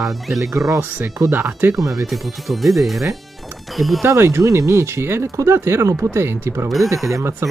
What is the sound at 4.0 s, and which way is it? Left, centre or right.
Speech, right.